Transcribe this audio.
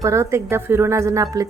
परत एकदा फिरून अजून आपले.